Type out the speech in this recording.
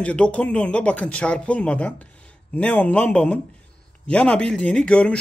Dokunduğunda bakın çarpılmadan neon lambamın yanabildiğini görmüş.